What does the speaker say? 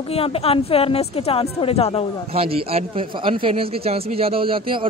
क्योंकि यहाँ पे अनफेयरनेस के चांस थोड़े ज़्यादा हो जाते हैं। हाँ जी, अनफेयरनेस के चांस भी ज़्यादा हो जाते हैं। और।